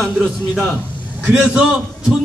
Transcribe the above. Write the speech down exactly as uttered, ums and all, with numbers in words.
만들었습니다. 그래서 촌